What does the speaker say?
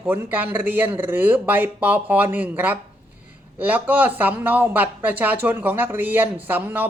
ผลการเรียนหรือใบปพ1ครับ แล้วก็สำเนาบัตรประชาชนของนักเรียนสำเนา